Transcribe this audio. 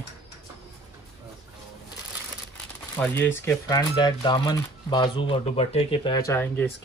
और ये इसके फ्रंट बैक दामन, बाजू और दुपट्टे के पैच आएंगे इसके।